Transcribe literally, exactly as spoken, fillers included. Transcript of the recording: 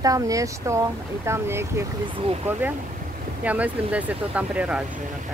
Tam nešto i tam nekakvi zvukovi. Ja mislim da se to tam prerađuje na taj.